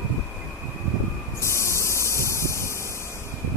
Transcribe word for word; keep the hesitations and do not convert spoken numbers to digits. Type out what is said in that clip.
(no speech)